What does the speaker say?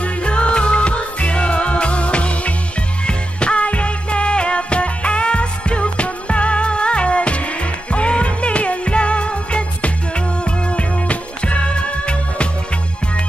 Lose you. I ain't never asked you for much, only a love that's true.